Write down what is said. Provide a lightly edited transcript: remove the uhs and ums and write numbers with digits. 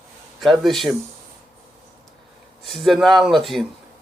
Kardeşim, size ne anlatayım?